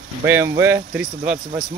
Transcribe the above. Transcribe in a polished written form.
BMW 328.